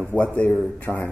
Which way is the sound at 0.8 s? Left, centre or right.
Left.